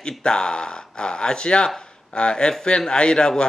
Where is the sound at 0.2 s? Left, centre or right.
Left.